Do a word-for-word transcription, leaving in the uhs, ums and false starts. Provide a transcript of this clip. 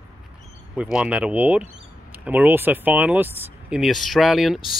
We've won that award. And we're also finalists in the Australian